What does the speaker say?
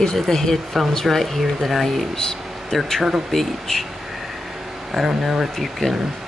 These are the headphones right here that I use. They're Turtle Beach. I don't know if you can.